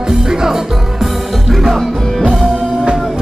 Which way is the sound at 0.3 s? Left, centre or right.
Centre.